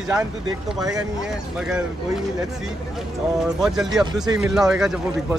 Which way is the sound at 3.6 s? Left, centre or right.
Centre.